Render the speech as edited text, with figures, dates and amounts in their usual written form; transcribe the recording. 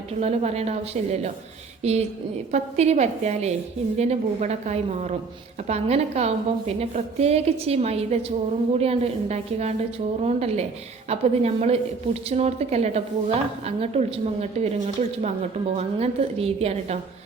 മറ്റുള്ളവർ പറയേണ്ട ആവശ്യമില്ലല്ലോ. ഈ പത്തിരി പരത്തിയാലേ ഇന്ത്യന്റെ ഭൂപടക്കായി മാറും. അപ്പം അങ്ങനെയൊക്കെ ആകുമ്പം പിന്നെ പ്രത്യേകിച്ച് ഈ മൈദ ചോറും കൂടിയാണ്ട് ഉണ്ടാക്കിക്കാണ്ട് ചോറുകൊണ്ടല്ലേ, അപ്പോൾ ഇത് നമ്മൾ പിടിച്ചിനോടത്തേക്കല്ല കേട്ടോ പോവുക. അങ്ങോട്ട് വിളിച്ചുമ്പോൾ അങ്ങോട്ട് വരും, ഇങ്ങോട്ട് വിളിച്ചുമ്പോൾ അങ്ങോട്ടും പോകും. അങ്ങനത്തെ രീതിയാണ് കേട്ടോ.